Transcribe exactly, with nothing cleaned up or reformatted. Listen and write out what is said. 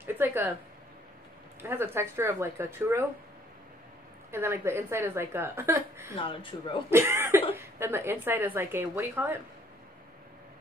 It's like a, it has a texture of like a churro. And then like the inside is like a... Not a churro. Then the inside is like a, what do you call it?